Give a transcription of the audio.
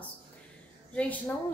Gente, não